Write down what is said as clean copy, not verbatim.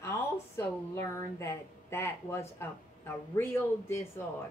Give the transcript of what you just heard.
I also learned that that was a real disorder.